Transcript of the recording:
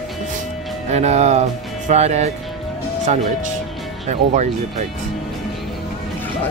And a fried egg sandwich and over easy plate.